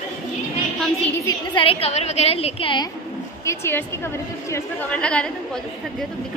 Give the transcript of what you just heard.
हम सीढ़ी से इतने सारे कवर वगैरह लेके आए हैं। ये चेयर्स के कवर है, तो चेयर्स पर कवर लगा रहे हैं, तो बहुत थक गए तो।